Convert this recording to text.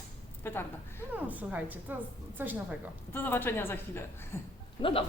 Petarda. No słuchajcie, to coś nowego. Do zobaczenia za chwilę. No dobra.